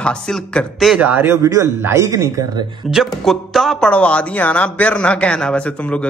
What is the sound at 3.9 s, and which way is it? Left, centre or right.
Speech, left.